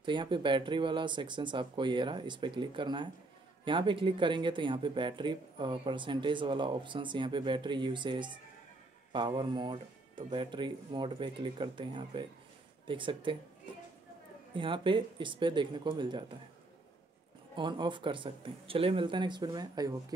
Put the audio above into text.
तो यहाँ पे बैटरी वाला सेक्शन आपको ये रहा, इस पर क्लिक करना है। यहाँ पे क्लिक करेंगे तो यहाँ पे बैटरी परसेंटेज वाला ऑप्शन, यहाँ पे battery usage, power mode, तो बैटरी मोड पे क्लिक करते हैं। यहाँ पे देख सकते हैं, यहाँ पे इस पे देखने को मिल जाता है, ऑन ऑफ कर सकते हैं। चलिए मिलते हैं नेक्स्ट वीडियो में। I hope कि।